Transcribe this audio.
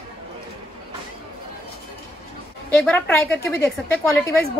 एक बार आप ट्राई करके भी देख सकते हैं, क्वालिटी वाइज।